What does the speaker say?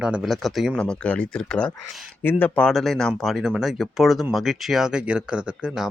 விளக்கத்தையும் நமக்கு அளித்திருக்கிறார். இந்த பாடலை நாம் பாடினோம் என எப்பொழுதும் மகிழ்ச்சியாக இருக்கிறதுக்கு நாம்.